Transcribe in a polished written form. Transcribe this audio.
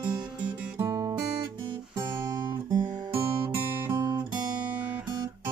(no speech)